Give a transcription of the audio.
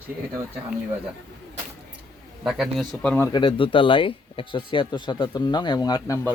এটা হচ্ছে হানলি বাজার, ঢাকা নিউ সুপার মার্কেটের দোতলায় 176-77 নং এবং 8 নম্বর।